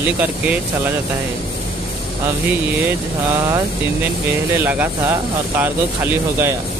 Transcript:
खाली करके चला जाता है। अभी ये जहाज 3 दिन पहले लगा था और कार्गो खाली हो गया।